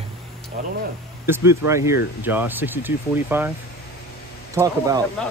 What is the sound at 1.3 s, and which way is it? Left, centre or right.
Speech, centre.